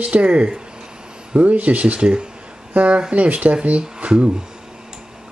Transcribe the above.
Sister. Who is your sister? Her name's Stephanie. Cool.